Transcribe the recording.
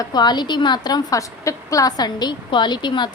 Quality మాత్రం first class అండి. Quality మాత్రం.